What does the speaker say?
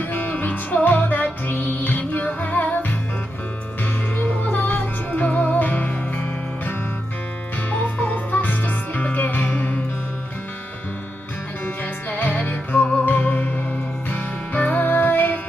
Reach for that dream you have, dream all that you know, or fall fast asleep again and just let it go. Life.